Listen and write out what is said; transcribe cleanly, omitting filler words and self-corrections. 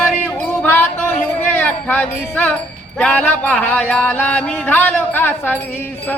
उभा तो युगे 28, त्याला पाहायाला मी झालो कासावीस.